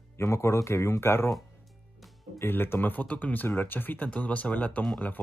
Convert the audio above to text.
Yo me acuerdo que vi un carro y le tomé foto con mi celular chafita, entonces vas a ver la foto.